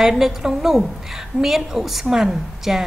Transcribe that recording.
នៅក្នុងនោះមានឧស្ម័នចា។